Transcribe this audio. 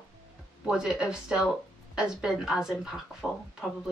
Would it have still has been as impactful? Probably.